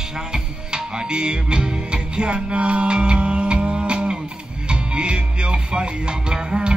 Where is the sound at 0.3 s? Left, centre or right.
Right.